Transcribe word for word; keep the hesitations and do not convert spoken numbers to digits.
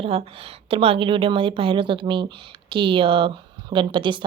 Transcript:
तर मागील व्हिडिओमध्ये पाहिलं होतं तुम्ही की गणपती.